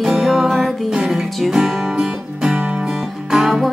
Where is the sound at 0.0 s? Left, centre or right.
Centre.